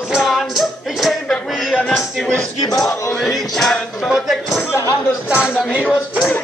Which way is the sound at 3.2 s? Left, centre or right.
Centre.